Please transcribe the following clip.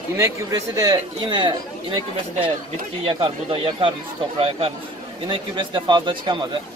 İnek gübresi de yine inek gübresi de bitkiyi yakar, buğdayı yakarmış, toprağı yakarmış. İnek gübresi de fazla çıkamadı.